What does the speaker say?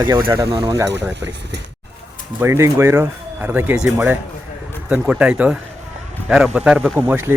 ಹಾಗೆ ಓಡಾಡೋಣ ಅನ್ನುವಂಗೆ ಆಗ್ಬಿಟ್ಟದೆ ಪರಿಸ್ಥಿತಿ. Binding wire ಅರ್ಧ ಕೆಜಿ ಮೊಳೆ ತಂದು ಕೊಟ್ಟಾಯಿತು. ಯಾರೋ ಬರ್ತಾ ಇರಬೇಕು ಮೋಸ್ಟ್ಲಿ.